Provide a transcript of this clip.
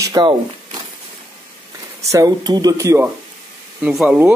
Fiscal. Saiu tudo aqui, ó, no valor.